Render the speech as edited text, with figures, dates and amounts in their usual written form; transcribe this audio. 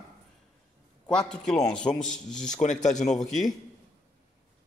4 kΩ. Vamos desconectar de novo aqui.